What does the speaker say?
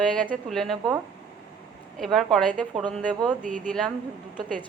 হয়ে গেছে, তুলে নেব। এবার কড়াইতে ফোড়ন দেব। দিয়ে দিলাম দুটো তেজ।